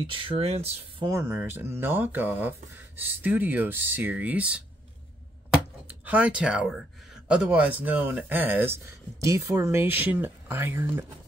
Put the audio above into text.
Transformers Knockoff Studio Series Hightower, otherwise known as Deformation Iron